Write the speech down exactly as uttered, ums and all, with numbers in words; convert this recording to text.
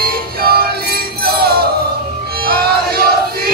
Niño lindo, adiós.